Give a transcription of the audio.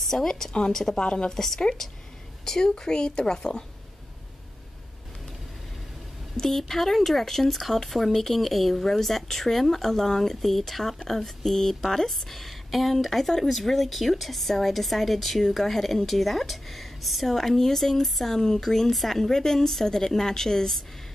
Sew it onto the bottom of the skirt to create the ruffle. The pattern directions called for making a rosette trim along the top of the bodice, and I thought it was really cute, so I decided to go ahead and do that. So I'm using some green satin ribbon so that it matches